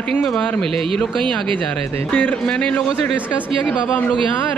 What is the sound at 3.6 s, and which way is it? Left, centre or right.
Speech, left.